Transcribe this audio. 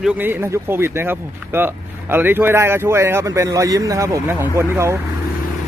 ยุคนี้นะยุคโควิดนะครับผมก็อะไรที่ช่วยได้ก็ช่วยนะครับ มันเป็นรอยยิ้มนะครับผมนะของคนที่เขา